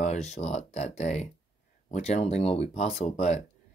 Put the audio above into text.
Charlotte that day, which I don't think will be possible, but.